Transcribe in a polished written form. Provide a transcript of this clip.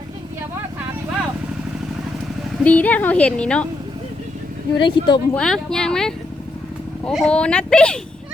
ดีได้เขาเห็นนี่เนาะ อยู่ในขี้ตมหัวย่างมา โอ้โหนัตตี้